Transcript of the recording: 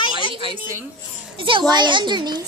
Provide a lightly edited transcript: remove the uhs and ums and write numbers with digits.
White icing. Is it white underneath?